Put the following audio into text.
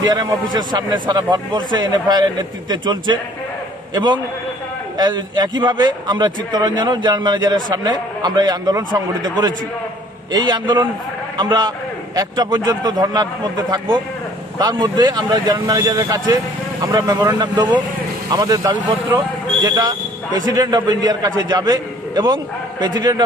DRM অফিসের সামনে সারা ভারতবর্ষে এনএফআই এর নেতৃত্বে চলছে এবং একইভাবে আমরা চিত্তরঞ্জনও জেনারেল ম্যানেজারের সামনে আমরা এই আন্দোলন সংগঠিত করেছি। এই আন্দোলন আমরা 1টা পর্যন্ত ধর্নার মধ্যে থাকব। তার মধ্যে আমরা জেনারেল ম্যানেজারের কাছে আমরা মেমোরেন্ডাম দেবো, আমাদের দাবিপত্র, যেটা প্রেসিডেন্ট অফ ইন্ডিয়ার কাছে যাবে এবং প্রেসিডেন্ট।